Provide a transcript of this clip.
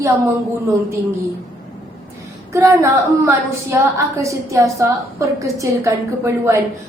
Yang menggunung tinggi. Kerana manusia akan sentiasa perkecilkan keperluan.